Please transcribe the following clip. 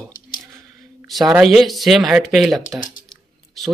सारा ये same height पे ही लगता है।